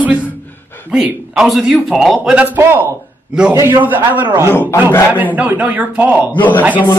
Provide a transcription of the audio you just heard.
Wait, I was with you, Paul. Wait, that's Paul. No. Yeah, you don't have the eyeliner on. No, I'm Batman. No, you're Paul. No, that's someone